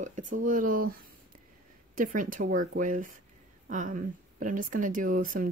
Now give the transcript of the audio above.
It's a little different to work with, but I'm just going to do some